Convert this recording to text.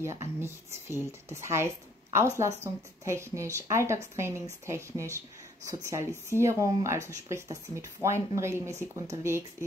Ihr an nichts fehlt. Das heißt, auslastungstechnisch, alltagstrainingstechnisch, Sozialisierung, also sprich, dass sie mit Freunden regelmäßig unterwegs